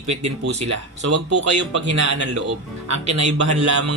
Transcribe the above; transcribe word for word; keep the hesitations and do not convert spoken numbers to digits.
Din po sila. So wag po kayong paghinaan ng loob. Ang kinaibahan lamang